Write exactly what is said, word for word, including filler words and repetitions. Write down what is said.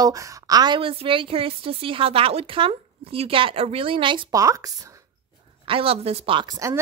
I was very curious to see how that would come. You get a really nice box. I love this box. And